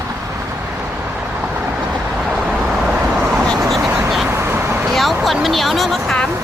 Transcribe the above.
นี่จ้ะพี่น้องจ๋า เหนียว ขวดมันเหนียวเนาะมะขาม